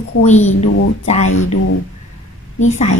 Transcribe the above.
คุยดูใจดู นิสัย